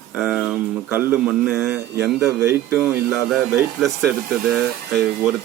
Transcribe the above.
கல் மண் எந்த வெயிட்டும் இல்லாத வெயிட்லெஸ் எடுத்தது. ஒரு.